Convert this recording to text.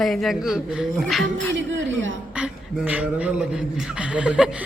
ഞങ്ങക്ക് നേരെ വെള്ളത്തിലേക്ക്.